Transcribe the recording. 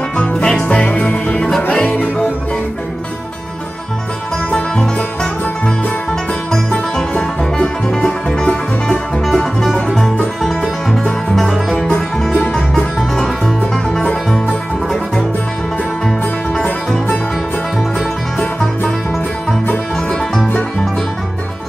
Can't stand the pain you put me through.